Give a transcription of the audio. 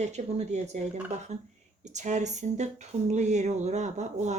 Ki bunu deyəcəkdim. Baxın, içərisində tumlu yeri olur ha, bax, onlar.